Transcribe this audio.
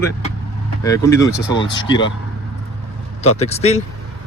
Комбінується салон шкіра та текстиль.